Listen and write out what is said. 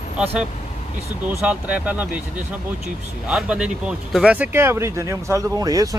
اساں اس 2 سال 3 پہلاں بیچدے ساں، بہت چیپ سی، ہر بندے نی پہنچ۔ تو ویسے کیا ایوریج دینے ہو؟ مثال طور پر ہن اے